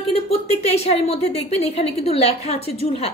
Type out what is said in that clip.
কিন্তু প্রত্যেকটা এই শাড়ির মধ্যে দেখবেন এখানে কিন্তু লেখা আছে জুলহা।